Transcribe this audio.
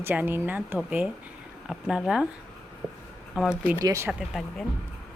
জানি না, তবে আপনারা আমার ভিডিওর সাথে থাকবেন।